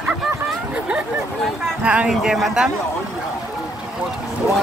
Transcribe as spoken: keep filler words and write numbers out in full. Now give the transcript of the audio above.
Haang hindi, madam.